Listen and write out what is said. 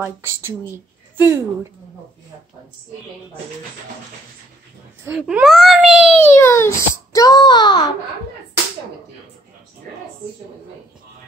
Likes to eat food. I hope you have fun sleeping by yourself. Mommy, stop! I'm not sleeping with you. You're not sleeping with me.